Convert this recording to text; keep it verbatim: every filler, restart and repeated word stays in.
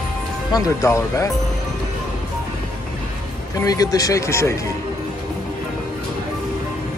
hundred dollar bet. Can we get the shaky shaky?